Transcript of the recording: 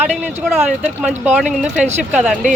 Starting నుంచి కూడా వాళ్ళిద్దరికి మంచి బాండింగ్ ఉంది, ఫ్రెండ్షిప్ కదండి.